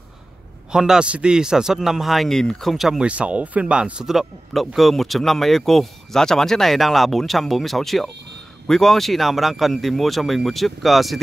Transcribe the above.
Honda City sản xuất năm 2016, phiên bản số tự động, động cơ 1.5 máy Eco. Giá chào bán chiếc này đang là 446 triệu. Quý cô anh chị nào mà đang cần tìm mua cho mình một chiếc City.